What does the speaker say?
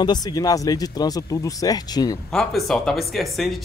Anda seguindo as leis de trânsito tudo certinho. Ah, pessoal, tava esquecendo de